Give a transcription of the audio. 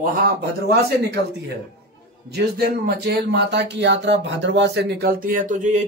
वहां भद्रवाह से निकलती है। जिस दिन मचेल माता की यात्रा भद्रवाह से निकलती है तो जो ये